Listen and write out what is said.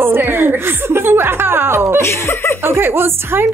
Stairs. Wow. Okay, well, it's time.